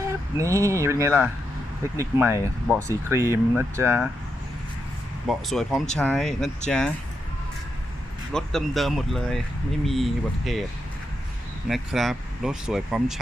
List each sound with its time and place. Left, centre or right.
0.3 s speech: centre
5.3 s speech: centre
8.3 s speech: centre
11.7 s speech: centre